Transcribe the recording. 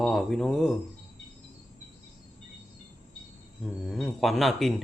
พี่น้องเออ ความน่ากิน